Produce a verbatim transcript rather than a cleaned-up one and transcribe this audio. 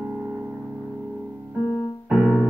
(no speech)